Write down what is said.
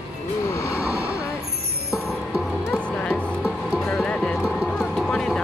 Ooh, all right. That's nice. Whatever that did. Oh, $20.